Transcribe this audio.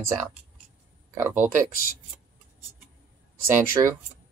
Sound. Got a Vulpix, Sandshrew,